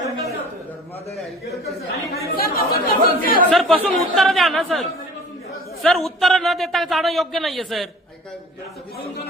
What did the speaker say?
धर्मादाय आयुक्तांच्या सर, बसून उत्तर द्या ना सर. सर, उत्तर न देता जाणं योग्य नाहीये सर. ऐका.